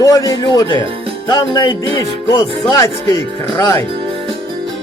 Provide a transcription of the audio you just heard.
Чудові люди, там найбільш козацький край.